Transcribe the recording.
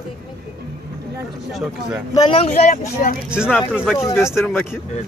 Çok güzel. Benden güzel yapmış ya. Siz ne yaptınız bakayım, gösterin bakayım.